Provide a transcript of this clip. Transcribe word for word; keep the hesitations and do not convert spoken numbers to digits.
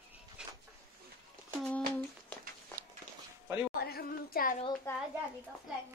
और हम चारों का जाने का प्लान।